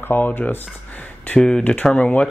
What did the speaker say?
Oncologists to determine what